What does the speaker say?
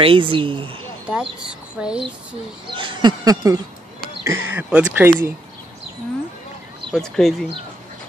Crazy. That's crazy. What's crazy? Hmm? What's crazy?